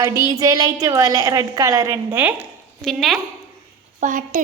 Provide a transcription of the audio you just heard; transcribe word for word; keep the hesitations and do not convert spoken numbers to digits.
D J light പോലെ red colour ഉണ്ട്. പിന്നെ പാട്ട്.